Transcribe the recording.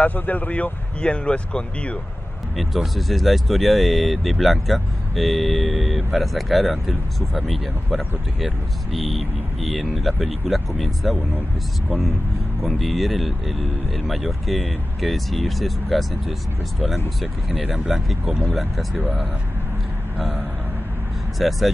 Brazos del río y en lo escondido. Entonces es la historia de Blanca para sacar adelante su familia, ¿no? Para protegerlos. Y en la película comienza, bueno, pues es con Didier, el mayor que decide irse de su casa. Entonces pues toda la angustia que genera en Blanca y cómo Blanca se va está.